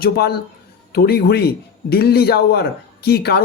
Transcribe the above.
রাজ্যপাল তড়িঘড়ি দিল্লি যাওয়ার কী কারণ?